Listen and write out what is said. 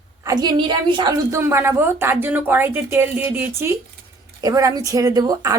আজকে নিরামিষ আলুর দম বানাবো, তার জন্য কড়াইতে তেল দিয়ে দিয়েছি। এবার আমি ছেড়ে দেবো।